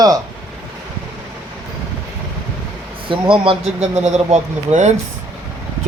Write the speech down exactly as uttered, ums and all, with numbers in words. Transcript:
సింహం మంచం కింద నిద్రపోతుంది ఫ్రెండ్స్.